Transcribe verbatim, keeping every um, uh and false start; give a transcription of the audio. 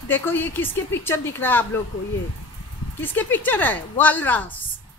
देखो ये किसके पिक्चर दिख रहा है आप लोग को, ये किसके पिक्चर है? वालरास।